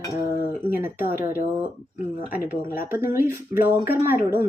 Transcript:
ഇങ്ങനത്തെ ഓരോരോ അനുഭവങ്ങൾ. അപ്പം നിങ്ങൾ ഈ വ്ളോഗർമാരോട്.